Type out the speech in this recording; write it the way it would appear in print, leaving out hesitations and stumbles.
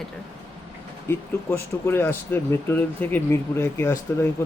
একটু কষ্ট করে আসলে মেট্রো রেল থেকে মিরপুর ১-এ আসতে লাগে।